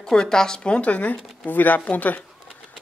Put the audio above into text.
Cortar as pontas, né? Vou virar a ponta.